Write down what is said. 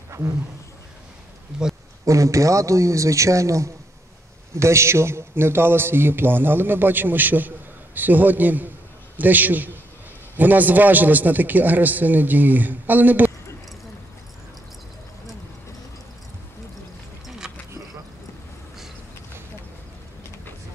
У Олімпіадою, і, звичайно, дещо не вдалося її плани. Але ми бачимо, що сьогодні дещо вона зважилась на такі агресивні дії. Але не